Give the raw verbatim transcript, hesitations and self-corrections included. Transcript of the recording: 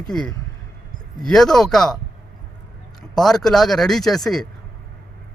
ఏదో ఒక పార్కు లాగా రెడీ చేసి.